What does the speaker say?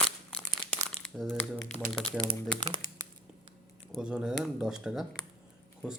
মালটা কেমন দেখি। ওজনে 10 টাকা।